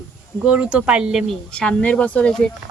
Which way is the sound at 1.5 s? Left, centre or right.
Centre.